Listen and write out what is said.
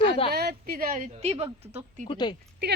अगं, ती बघ तू तो. कुठे?